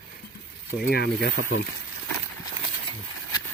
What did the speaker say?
สวยงามอีกแล้วครับผม